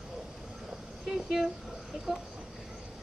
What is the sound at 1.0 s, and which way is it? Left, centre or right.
Speech, centre.